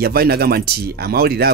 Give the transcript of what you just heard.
Yavaayo n'agamba nti amawulire.